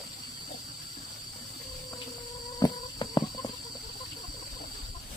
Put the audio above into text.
(no speech)